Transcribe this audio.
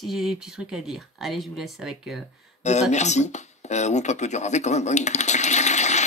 Si j'ai des petits trucs à dire. Allez, je vous laisse avec le patron. Merci. On peut applaudir avec quand même. Oui.